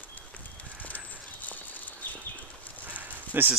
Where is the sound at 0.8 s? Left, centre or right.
Left.